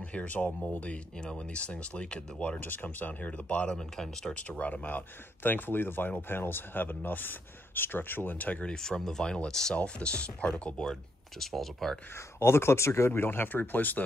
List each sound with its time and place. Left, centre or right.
0.0 s speech: left
1.1 s speech: centre
2.6 s speech: left
3.7 s speech: centre
4.4 s speech: left
8.6 s speech: centre
9.8 s speech: left; by 12.0 s centre
12.2 s speech: left